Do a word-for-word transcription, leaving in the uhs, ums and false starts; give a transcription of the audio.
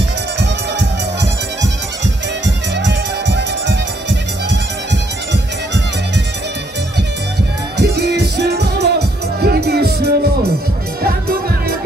Vidiš malo, vidiš malo, kako.